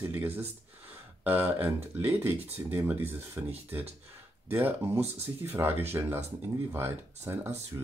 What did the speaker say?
Es ist, entledigt, indem er dieses vernichtet, der muss sich die Frage stellen lassen, inwieweit sein Asyl.